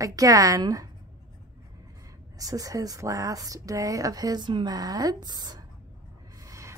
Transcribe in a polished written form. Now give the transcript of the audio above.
Again, this is his last day of his meds.